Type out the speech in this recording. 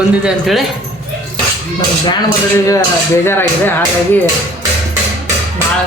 ಬಂದಿದೆ ಅಂತೇಳಿ ನಮ್ಮ ಗ್ರ್ಯಾಂಡ್ ಮದರಿಗೆ ಬೇಜಾರಾಗಿದೆ. ಹಾಗಾಗಿ ನಾಳೆ.